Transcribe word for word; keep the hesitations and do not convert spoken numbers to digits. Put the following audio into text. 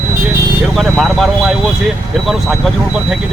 છે, એ લોકોને માર મારવામાં આવ્યો છે, એ લોકોનું શાકભાજી રોડ પર ફેંકી.